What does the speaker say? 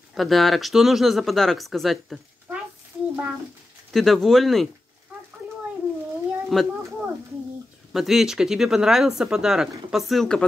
Подарок. Что нужно за подарок сказать-то? Спасибо. Ты довольный? Открой мне, я не могу открыть. Матвеечка, тебе понравился подарок? Посылка.